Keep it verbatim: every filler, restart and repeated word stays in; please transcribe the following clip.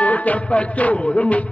चपचूर।